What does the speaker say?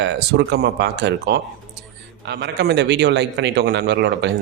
சுருக்கமாக பார்க்க இருக்கோம். மறக்காம இந்த வீடியோ லைக் பண்ணிவிட்டு உங்கள் நண்பர்களோட பகிர்ந்து.